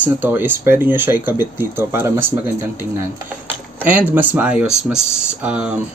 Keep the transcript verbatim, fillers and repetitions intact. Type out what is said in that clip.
Na to is pwede nyo siya ikabit dito para mas magandang tingnan. And mas maayos, mas um,